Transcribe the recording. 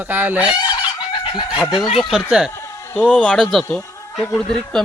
काय आलं आहे की खाद्याचा जो खर्च आहे तो वाढत जातो, तो कुठेतरी कमी.